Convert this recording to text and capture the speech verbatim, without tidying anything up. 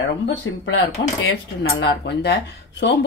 ரொம்ப சிம்பிளாக இருக்கும், டேஸ்ட்டு நல்லாயிருக்கும். இந்த சோம்பு.